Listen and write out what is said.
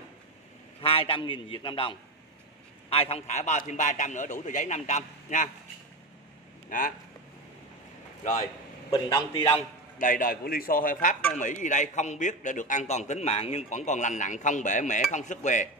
200.000 Việt Nam đồng. Ai thông thả ba thêm 300 nữa đủ từ giấy 500 nha. Đó. Rồi, bình đông ti đông đầy đời của Liên Xô hay Pháp hay Mỹ gì đây không biết để được an toàn tính mạng, nhưng vẫn còn lành lặn, không bể mẻ, không sức về.